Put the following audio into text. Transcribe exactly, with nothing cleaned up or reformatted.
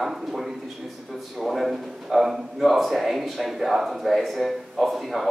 Politischen Institutionen ähm, nur auf sehr eingeschränkte Art und Weise auf die